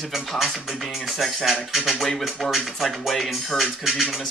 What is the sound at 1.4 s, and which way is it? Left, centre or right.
Speech, centre.